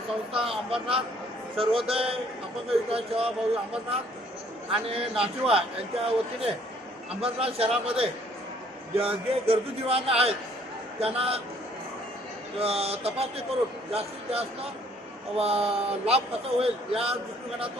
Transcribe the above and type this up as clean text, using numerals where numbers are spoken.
संस्था अंबरनाथ, सर्वोदय अपंग विकास सेवा भाऊ अंबरनाथ आणि नाशिवा यांच्या वतीने अंबरनाथ शहरामध्ये जे गरजू दिव्यांग आहेत त्यांना तपासणी करून जास्तीत जास्त लाभ कसा होईल या दृष्टिकोनातून.